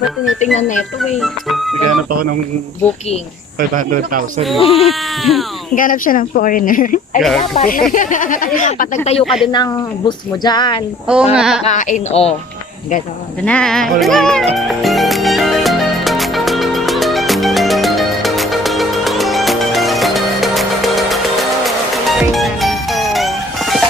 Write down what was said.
Ba't tinitingnan na ito eh? Naghanap ako ng booking. 500,000. Ganap siya ng foreigner. Ay, dapat nagtayo ka din ng bus mo dyan. Oo nga. Pakain, oh. Ganon. Ito na. Ito na. Favorite namin to.